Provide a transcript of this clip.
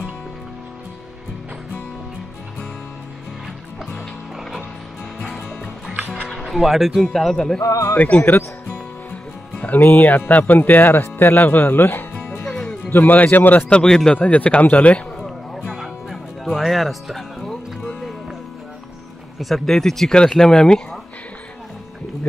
वाडीतून चालत आलोय ट्रेकिंग करत आणि आता आपण त्या रस्त्याला आलोय जो मगाशी आपण रस्ता बघितला होता, ज्याचं काम चालू आहे तो आहे हा रस्ता. सध्या इथे चिखल असल्यामुळे आम्ही.